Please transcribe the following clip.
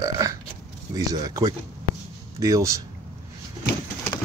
These quick deals.